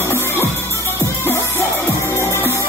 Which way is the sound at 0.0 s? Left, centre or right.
Left.